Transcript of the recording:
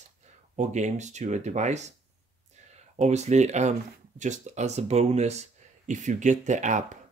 or games to a device. Obviously, just as a bonus, if you get the app,